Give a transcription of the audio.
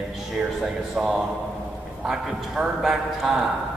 Cher sang a song, If I Could Turn Back Time.